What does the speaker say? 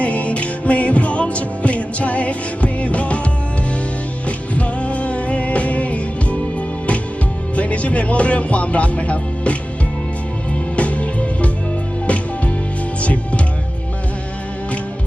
ไม่พร้อมจะเปลี่ยนใจไปรัก ใคร เพลงนี้ชื่อเพลงว่าเรื่องความรักนะครับ ที่ผ่านมา